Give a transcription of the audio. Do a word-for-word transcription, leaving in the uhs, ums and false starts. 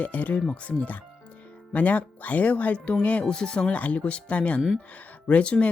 애를 먹습니다. 만약 과외 활동의 우수성을 알리고 싶다면 resume.